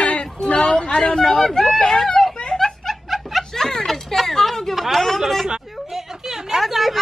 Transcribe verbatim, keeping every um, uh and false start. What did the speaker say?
No, I don't know. You can too, bitch. Sharing is caring. I don't give a damn. Hey, Kim, next time.